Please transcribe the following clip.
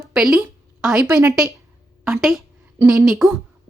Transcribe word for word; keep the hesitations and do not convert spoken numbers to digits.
పెళ్ళి అయిపోయినట్టే. అంటే నేను నీకు.